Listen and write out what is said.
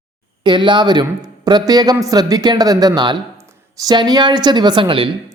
എല്ലാവരും പ്രത്യേകം ശ്രദ്ധിക്കേണ്ടതെന്തെന്നാൽ, ശനിയാഴ്ച ദിവസങ്ങളിൽ